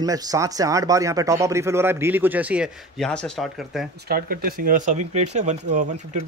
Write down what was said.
में 7 से 8 बार यहाँ पे top up refill हो रहा है। डील ही कुछ ऐसी है। यहाँ से स्टार्ट करते हैं। स्टार्ट करते हैं सर्विंग प्लेट से 150।